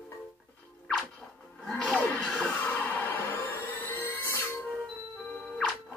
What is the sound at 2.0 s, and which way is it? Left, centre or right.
Music, left.